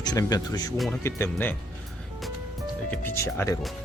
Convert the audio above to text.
앰비언트로 시공을 했기 때문에 이렇게 빛이 아래로.